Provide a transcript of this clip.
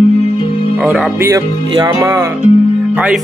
और अभी अब यामा आई।